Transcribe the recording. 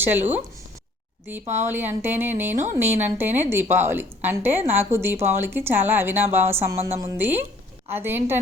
Special. Deepavali అంటేనే నేను, నేనంటేనే దీపావళి. అంటే నాకు దీపావళికి చాలా అవినాభావ సంబంధం ఉంది. అదేంటంటే.